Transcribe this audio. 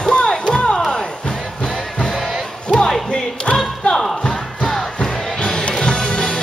快快快艇安打！